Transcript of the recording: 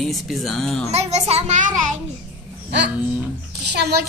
Príncipezão. Mas você é uma aranha. Que chamou de